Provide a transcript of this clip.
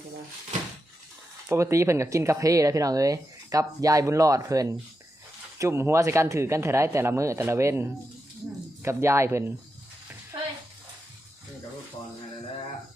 ປົກກະຕິເພິ່ນກໍกินกาแฟแหล้วพี่น้องเอ้ย กับยายบุญรอดเพิ่น จุ่มหัวใส่กันถือกันเท่าใดแต่ละมื้อแต่ละเว็น กับยายเพิ่น เฮ้ย เพิ่นก็ลดผ่อนให้แล้วแหละ